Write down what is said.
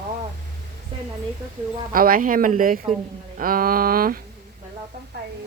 เส้นอันนี้ก็คือว่า เอาไว้ให้มันเลื้อยขึ้น อ๋อ เหมือนเราต้องไป